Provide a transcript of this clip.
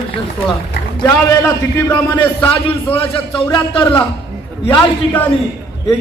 16 त्यावेळेला तिथीप्रमाणे 6 जून 1674ला याच ठिकाणी.